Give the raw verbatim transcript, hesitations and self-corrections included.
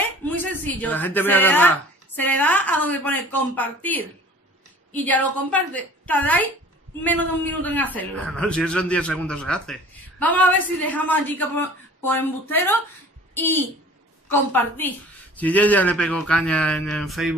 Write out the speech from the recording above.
Es muy sencillo. La gente se le da, se le da a donde pone compartir y ya lo comparte. Tardáis menos de un minuto en hacerlo. No, si eso en diez segundos se hace. Vamos a ver si dejamos a Chica por, por embustero y compartir. Si yo ya le pego caña en, en Facebook.